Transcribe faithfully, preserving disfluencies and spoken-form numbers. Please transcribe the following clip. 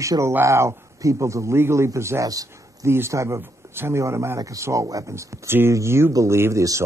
Should allow people to legally possess these type of semi-automatic assault weapons. Do you believe the assault?